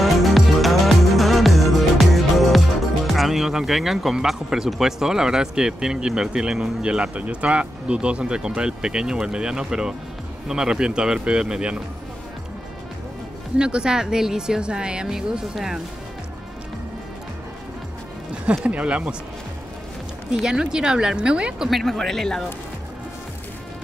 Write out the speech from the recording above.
Amigos, aunque vengan con bajo presupuesto, la verdad es que tienen que invertirle en un gelato. Yo estaba dudoso entre comprar el pequeño o el mediano, pero no me arrepiento de haber pedido el mediano. Es una cosa deliciosa, amigos, o sea... Ni hablamos. Si ya no quiero hablar, me voy a comer mejor el helado.